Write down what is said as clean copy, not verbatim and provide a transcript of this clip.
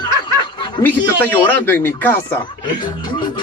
Mi hijito está llorando en mi casa.